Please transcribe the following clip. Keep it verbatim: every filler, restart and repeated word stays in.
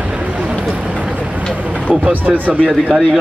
उपस्थित सभी अधिकारी।